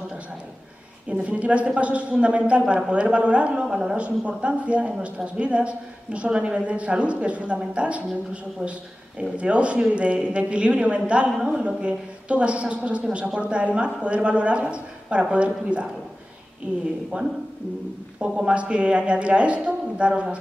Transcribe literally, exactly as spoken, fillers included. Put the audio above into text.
A él. Y en definitiva este paso es fundamental para poder valorarlo, valorar su importancia en nuestras vidas, no solo a nivel de salud, que es fundamental, sino incluso pues, eh, de ocio y de, de equilibrio mental, ¿no? Lo que, todas esas cosas que nos aporta el mar, poder valorarlas para poder cuidarlo. Y bueno, poco más que añadir a esto, daros las